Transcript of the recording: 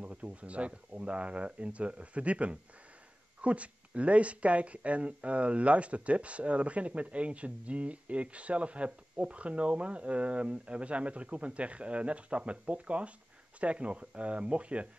Tools inderdaad, om daarin te verdiepen. Goed, lees, kijk en luistertips. Dan begin ik met eentje die ik zelf heb opgenomen. We zijn met Recruitment Tech net gestart met podcast. Sterker nog, mocht je